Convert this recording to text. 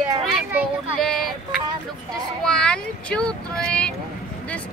Three bone. Look this 1, 2, 3. This.